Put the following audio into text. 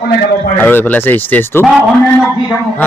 আৰু এইফালে আছে ষ্টেজটো।